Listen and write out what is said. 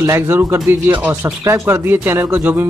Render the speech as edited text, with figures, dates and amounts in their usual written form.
Like ज़रूर कर दीजिए और सब्सक्राइब कर दीजिए चैनल को। जो भी।